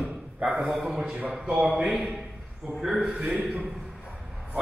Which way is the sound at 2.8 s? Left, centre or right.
Centre.